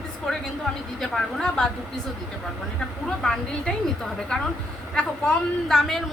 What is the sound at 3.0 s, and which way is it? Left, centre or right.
A woman's voice, centre.